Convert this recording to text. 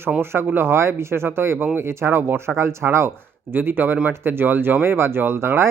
সমস্যাগুলো হয় বিশেষত, এবং এছাড়াও বর্ষাকাল ছাড়াও যদি টবের মাটিতে জল জমে বা জল দাঁড়ায়।